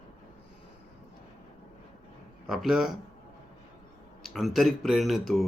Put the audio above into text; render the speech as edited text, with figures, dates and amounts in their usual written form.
आपल्या आंतरिक प्रेरणेतून.